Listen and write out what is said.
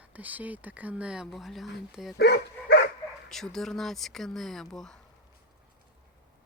Та ще й таке небо, гляньте, яке чудернацьке небо.